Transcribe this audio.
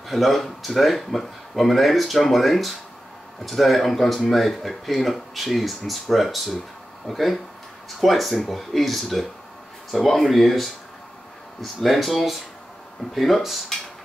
Hello, today, my name is John Mullings, and today I'm going to make a peanut, cheese and sprout soup. Okay? It's quite simple, easy to do. So what I'm going to use is lentils and peanuts.